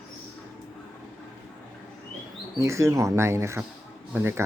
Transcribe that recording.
นี่คือหอในนะครับ บรรยากาศ